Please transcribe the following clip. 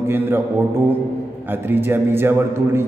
કેન્દ્ર O2, આ ત્રિજ્યા બીજા વર્તુળની.